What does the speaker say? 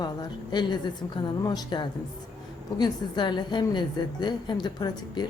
Merhabalar, El Lezzetim kanalıma hoş geldiniz. Bugün sizlerle hem lezzetli hem de pratik bir